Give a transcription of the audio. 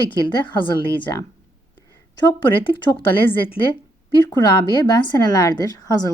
Şekilde hazırlayacağım. Çok pratik, çok da lezzetli bir kurabiye ben senelerdir hazırlıyorum.